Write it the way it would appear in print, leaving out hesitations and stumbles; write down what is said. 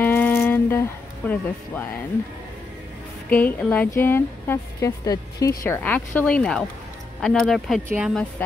And what is this one? Skate Legend. That's just a t-shirt. Actually, no. Another pajama set.